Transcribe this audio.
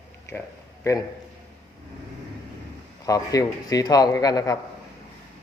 ก็เป็น ขอบคิ้วสีทองคือกันนะครับ